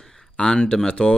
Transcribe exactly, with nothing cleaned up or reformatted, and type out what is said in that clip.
አንድ መቶ።